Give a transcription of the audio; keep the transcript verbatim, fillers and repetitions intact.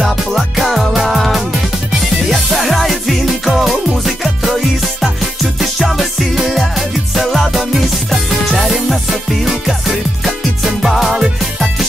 Плакала. Як заграє дзвінко, музика троїста, чути, що весілля від села до міста. Чарівна сопілка, скрипка і цимбали, так і